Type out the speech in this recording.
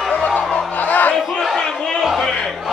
Levanta a mão, velho!